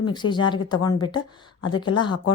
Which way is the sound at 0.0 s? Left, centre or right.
Centre.